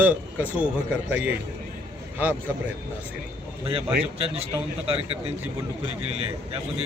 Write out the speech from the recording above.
कसं उभं करता येईल हा आमचा प्रयत्न असेल. म्हणजे भाजपच्या निष्ठावंत कार्यकर्त्यांची बंडखोरी केलेली आहे, त्यामध्ये.